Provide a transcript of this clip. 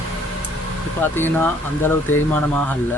இது பார்த்தீங்கன்னா அந்தளவு தேய்மானமாக இல்லை.